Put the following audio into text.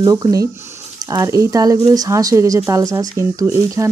লোক নেই। আর এই তালগুলো শাঁস হয়ে গেছে, তাল শাঁস, কিন্তু এইখান।